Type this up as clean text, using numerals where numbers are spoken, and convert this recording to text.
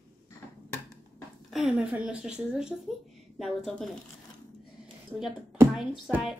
I have my friend Mr. Scissors with me. Now let's open it. So we got the pine side.